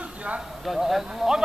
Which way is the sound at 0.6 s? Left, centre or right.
Centre.